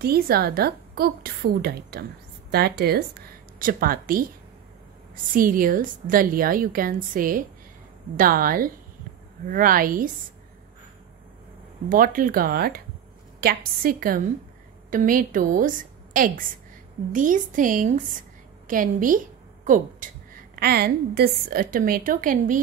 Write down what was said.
These are the cooked food items, that is chapati, cereals, daliya you can say, dal, rice, bottle gourd, capsicum, tomatoes, eggs. These things can be cooked, and this tomato can be